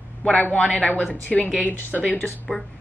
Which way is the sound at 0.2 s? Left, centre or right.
Left.